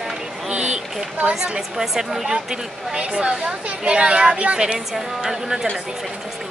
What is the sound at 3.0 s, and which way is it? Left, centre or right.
A woman's voice, right.